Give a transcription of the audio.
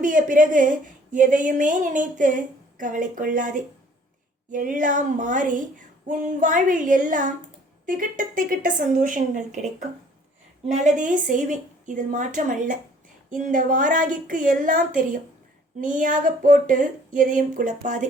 பிறகு எதையுமே நினைத்து கவலை கொள்ளாதே. எல்லாம் மாறி உன் வாழ்வில் எல்லாம் திகட்ட திகட்ட சந்தோஷங்கள் கிடைக்கும். நல்லதே செய்வேன், இதில் மாற்றம் அல்ல. இந்த வாராகிக்கு எல்லாம் தெரியும். நீயாக போட்டு எதையும் குழப்பாதே.